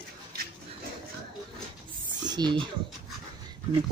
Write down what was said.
Si.